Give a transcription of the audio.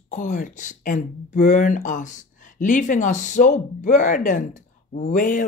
Scorch and burn us, leaving us so burdened, weary.